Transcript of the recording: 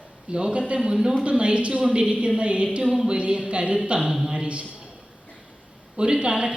ലോകത്തെ മുന്നോട്ട് നയിച്ചുകൊണ്ടിരിക്കുന്ന ഏറ്റവും വലിയ കരുത്താണ് നാരീശക്തി. ഒരു കാലഘട്ടം.